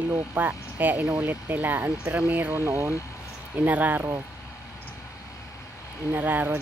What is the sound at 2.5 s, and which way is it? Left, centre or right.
Speech, right.